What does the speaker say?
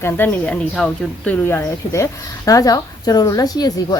ကန်တက်နေတဲ့အနေအထားကိုတွေ့လို့ရတယ်ဖြစ်တယ်။ဒါကြောင့်ကျွန်တော်တို့လက်ရှိရဲ့ဈေးကွက်